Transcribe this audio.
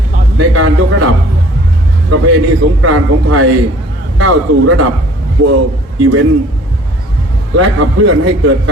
ในการยกระดับ ประเพณีสงกรานต์ของไทยก้าวสู่ระดับ World Event และขับเคลื่อนให้เกิด